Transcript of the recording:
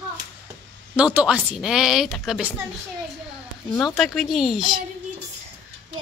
No to asi ne, takhle bys... No tak vidíš.